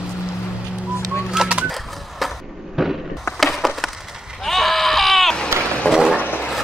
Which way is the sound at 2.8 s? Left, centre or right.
Centre.